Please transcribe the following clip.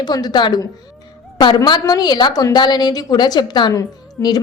పొందుతాడు. పరమాత్మను ఎలా పొందాలనేది కూడా చెప్తాను.